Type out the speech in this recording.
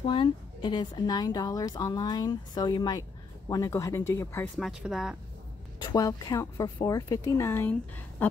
One, it is $9 online, so you might want to go ahead and do your price match for that. 12 count for $4.59. A